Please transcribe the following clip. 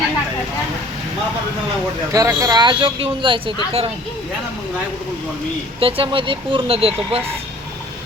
मला पण मला वाटलं. करा करा, आजोग घेऊन जायचं ते करा. या ना मग, नाही कुठं बोलतो तुम्हाला मी. त्याच्यामध्ये पूर्ण देतो बस.